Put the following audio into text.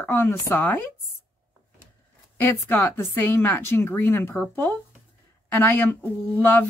On the sides, it's got the same matching green and purple, and I am loving.